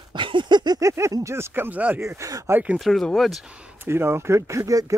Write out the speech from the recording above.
And just comes out here hiking through the woods, you know, could get